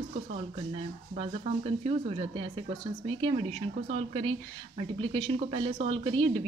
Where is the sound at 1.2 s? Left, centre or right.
Right.